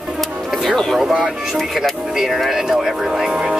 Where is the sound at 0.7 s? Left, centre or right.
Centre.